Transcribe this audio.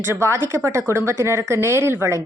இன்று பாதிக்கப்பட்ட குடும்பத்தினருக்கு நேரில் வழங்கி.